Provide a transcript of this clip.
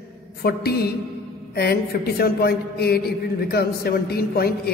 40 and 57.8, it will become 17.8.